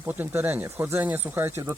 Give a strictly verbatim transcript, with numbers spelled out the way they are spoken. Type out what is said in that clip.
Po tym terenie. Wchodzenie, słuchajcie, do